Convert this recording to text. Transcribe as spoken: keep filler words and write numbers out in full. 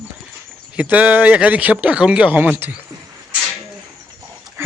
इथं एखादी खेप टाकून घ्यावं म्हणतोय.